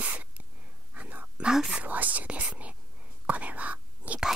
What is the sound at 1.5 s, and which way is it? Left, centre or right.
Speech, centre.